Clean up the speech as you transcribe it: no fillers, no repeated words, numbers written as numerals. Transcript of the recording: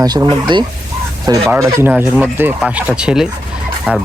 হাঁসের মধ্যে, সরি 12টা চীনা হাঁসের মধ্যে 5টা ছেলে আর।